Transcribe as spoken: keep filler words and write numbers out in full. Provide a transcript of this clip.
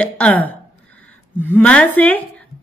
अ, म से।